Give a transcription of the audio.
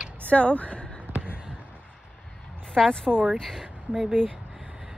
So fast forward maybe.